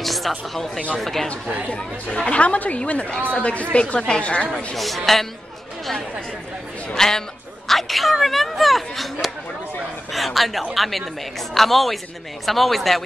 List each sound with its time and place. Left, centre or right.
0.0 s speech: centre
1.7 s speech: left
2.4 s a woman's voice: left
4.7 s speech: centre
6.9 s a sound: centre
10.1 s a woman's voice: centre